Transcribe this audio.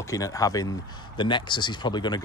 Looking at having the Nexus is probably going to